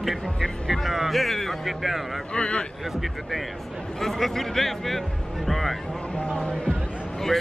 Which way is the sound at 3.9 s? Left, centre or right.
Centre.